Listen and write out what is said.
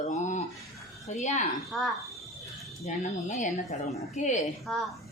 வரும், சரியா? ஆ. தினமுமே எண்ணெய் தடவணும், ஓகே? ஆ.